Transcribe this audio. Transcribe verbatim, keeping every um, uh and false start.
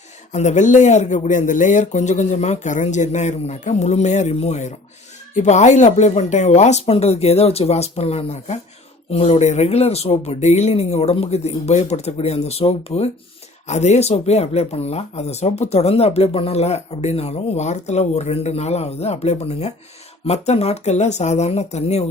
அந்த வெள்ளையாக இருக்கக்கூடிய அந்த லேயர் கொஞ்சம் கொஞ்சமாக கரைஞ்சி என்ன ஆயிரும்னாக்கா முழுமையாக ரிமூவ் ஆயிரும். இப்போ ஆயில் அப்ளை பண்ணிட்டேன், வாஷ் பண்ணுறதுக்கு எதை வச்சு வாஷ் பண்ணலான்னாக்கா உங்களுடைய regular soap, daily நீங்கள் உடம்புக்கு உபயோகப்படுத்தக்கூடிய அந்த சோப்பு, அதே சோப்பே அப்ளை பண்ணலாம். அந்த சோப்பு தொடர்ந்து அப்ளை பண்ணலை அப்படின்னாலும் வாரத்தில் ஒரு ரெண்டு நாளாவது அப்ளை பண்ணுங்கள். மற்ற நாட்களில் சாதாரண தண்ணியை.